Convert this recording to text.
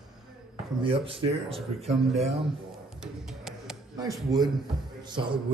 From the upstairs, if we come down, nice wood, solid wood.